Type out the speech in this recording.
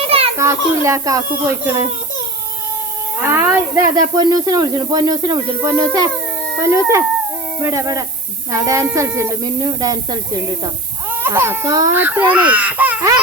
കാക്കുല്ല, കാക്കു പോയിക്കണ്. ആ ഇതാ അതാ പൊന്നൂസിനെ വിളിച്ചിട്ട്, പൊന്നൂസിനെ വിളിച്ചിട്ട്, പൊന്നൂസേ പൊന്നൂസേ ഇവിടെ ഇവിടെ. ആ ഡാൻസ് കളിച്ചിട്ടുണ്ട് മിന്നു, ഡാൻസ് കളിച്ചിട്ടുണ്ട് കേട്ടോ. ആ കാട്ടാണ്.